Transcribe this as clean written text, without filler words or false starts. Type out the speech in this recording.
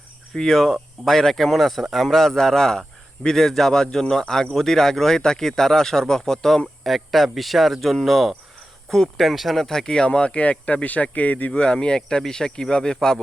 প্রিয় ভাইরা, কেমন আছেন? আমরা যারা বিদেশ যাওয়ার জন্য অধীর আগ্রহী থাকি, তারা সর্বপ্রথম একটা ভিসার জন্য খুব টেনশনে থাকি, আমাকে একটা ভিসা কে দিবে, আমি একটা ভিসা কিভাবে পাবো।